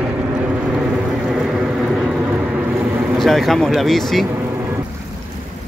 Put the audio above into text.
Allá dejamos la bici.